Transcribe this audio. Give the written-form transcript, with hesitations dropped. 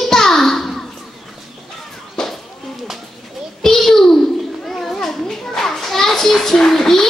Pilu. Tashi chini.